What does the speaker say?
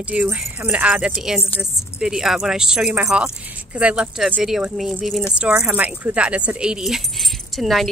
I'm going to add at the end of this video, when I show you my haul, because I left a video with me leaving the store, I might include that, and it said 80 to 90.